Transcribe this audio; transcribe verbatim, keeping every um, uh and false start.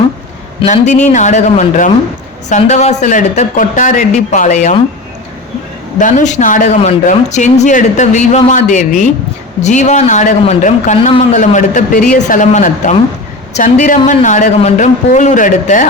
நந்தினி நாடக மன்றம், சந்தவாசல் அடுத்த கொட்டாரெட்டிப்பாளையம். தனுஷ் நாடக மன்றம், செஞ்சி அடுத்த வில்வமாதேவி. ஜீவா நாடக மன்றம், கண்ணமங்கலம் அடுத்த பெரிய சலமநத்தம். சந்திரம்மன் நாடக மன்றம், போலூர் அடுத்த.